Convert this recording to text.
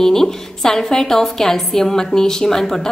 Sulphate of calcium, magnesium and potassium.